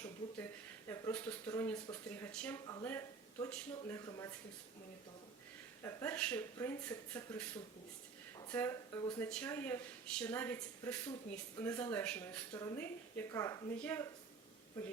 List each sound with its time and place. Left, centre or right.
0.9 s speech: centre
5.8 s speech: centre
8.4 s speech: centre